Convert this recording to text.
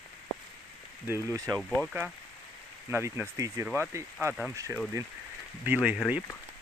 Дивлюся в бока, навіть не встиг зірвати, а там ще один білий гриб.